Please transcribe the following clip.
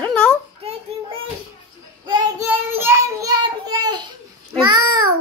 Don't know. Mom.